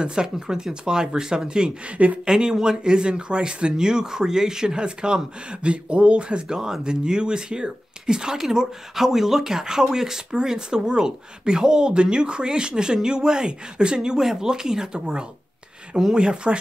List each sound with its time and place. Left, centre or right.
0.0 s speech: right
1.9 s speech: right
2.2 s speech: centre
6.4 s speech: centre